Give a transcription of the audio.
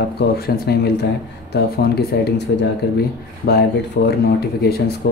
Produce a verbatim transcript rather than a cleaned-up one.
आपको ऑप्शंस नहीं मिलता है तो आप फ़ोन की सेटिंग्स पे जाकर भी Bybit for notifications को।